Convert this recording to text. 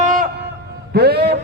2۔